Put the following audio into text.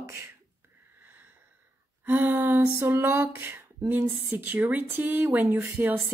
So lock means security. When you feel